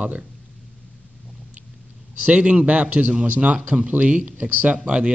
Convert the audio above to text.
Saving baptism was not complete except by the